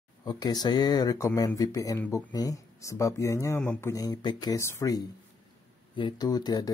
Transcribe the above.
Okey, saya recommend VPNBook ni sebab ianya mempunyai package free, iaitu tiada